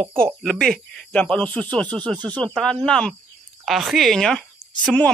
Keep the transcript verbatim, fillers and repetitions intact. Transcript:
Pokok lebih dan Pak Long susun, susun, susun, tanam. Akhirnya semua.